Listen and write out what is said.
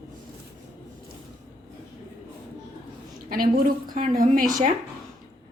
અને બુરુ ખાંડ હંમેશા